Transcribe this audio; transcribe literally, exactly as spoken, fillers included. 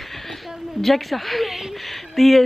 Jack die